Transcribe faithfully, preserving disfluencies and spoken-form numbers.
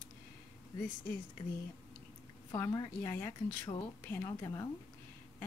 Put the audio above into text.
This is the Farmer Yaya Control Panel demo.